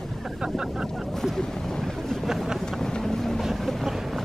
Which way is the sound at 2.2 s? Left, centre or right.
Centre.